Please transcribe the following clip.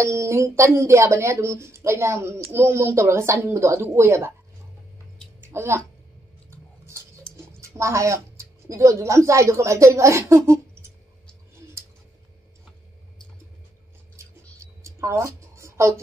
ꯇꯟꯗꯦ ꯍꯥꯏꯕꯅꯦ꯫ ꯑꯗꯨꯝ ꯑꯩꯅ ꯃꯑꯣꯡ ꯃꯑꯣꯡ ꯇꯧꯔꯒ ꯆꯥꯅꯤꯡꯕꯗꯣ ꯑꯗꯨ ꯑꯣꯏꯌꯦꯕ꯫ ꯑꯗꯨꯅ ꯃꯥ ꯍꯥꯏꯌꯦ, "ꯚꯤꯗꯤꯑꯣ ꯑꯗꯨ ꯌꯥꯝ ꯆꯥꯏꯗꯣ ꯀꯃꯥꯏꯅ ꯇꯧꯔꯤꯅꯣ?" ꯍꯥꯎꯋꯦ꯫ ꯍꯧꯖꯤꯛ꯫